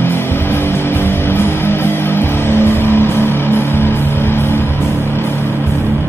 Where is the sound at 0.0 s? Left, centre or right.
Left.